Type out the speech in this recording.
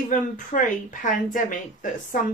Even pre-pandemic, that some